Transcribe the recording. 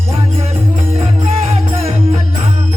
वांजे पुत्र.